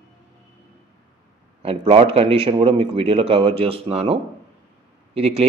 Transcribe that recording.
And plot condition కూడా మీకు వీడియోలో కవర్ చేస్తున్నాను. ఇది క్లియర్.